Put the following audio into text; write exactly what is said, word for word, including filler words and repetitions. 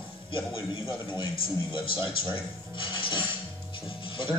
Yeah, but wait a minute, you have annoying foodie websites, right? True, true. But they're